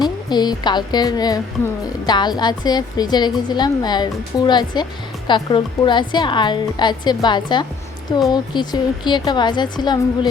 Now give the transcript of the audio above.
এই কালকের ডাল আছে ফ্রিজে রেখেছিলাম, আর পুর আছে, কাঁকরোল পুর আছে, আর আছে বাজা। তো কিছু কি একটা বাজা ছিল আমি ভুলে।